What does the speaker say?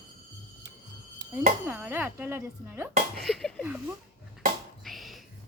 ఎందుకు వాడు అట్టలా చేస్తున్నాడు?